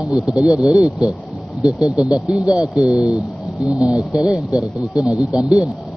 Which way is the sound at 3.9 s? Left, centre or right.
Centre.